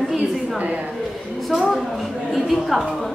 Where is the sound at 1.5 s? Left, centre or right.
Centre.